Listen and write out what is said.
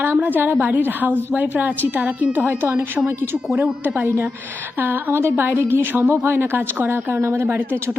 আর আমরা যারা বাড়ির হাউস ওয়াইফরা আছি তারা কিন্তু হয়তো অনেক সময় কিছু করে উঠতে পারি না, আমাদের বাইরে গিয়ে সম্ভব হয় না কাজ করা, কারণ আমাদের বাড়িতে ছোটো।